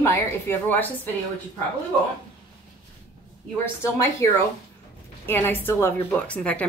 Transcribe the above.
Meyer, if you ever watch this video, which you probably won't, you are still my hero, and I still love your books. In fact,